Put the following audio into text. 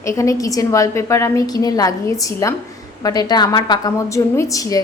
এখানে kitchen wallpaper আমি কিনে লাগিয়েছিলাম, বাট এটা আমার পাকামোর জন্যই ছিঁড়ে।